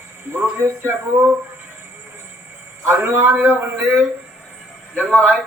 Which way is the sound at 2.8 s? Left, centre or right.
Right.